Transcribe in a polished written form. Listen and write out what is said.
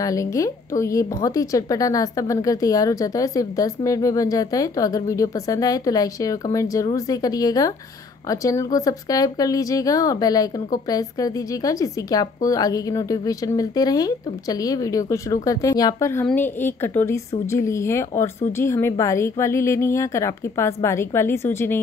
लेंगे। तो ये बहुत ही चटपटा नाश्ता बनकर तैयार हो जाता है, सिर्फ 10 मिनट में बन जाता है। तो अगर वीडियो पसंद आए तो लाइक, शेयर और कमेंट ज़रूर से करिएगा और चैनल को सब्सक्राइब कर लीजिएगा और बेल आइकन को प्रेस कर दीजिएगा, जिससे कि आपको आगे की नोटिफिकेशन मिलते रहे। तो चलिए वीडियो को शुरू करते हैं। यहाँ पर हमने एक कटोरी सूजी ली है और सूजी हमें बारीक वाली लेनी है। अगर आपके पास बारीक वाली सूजी नहीं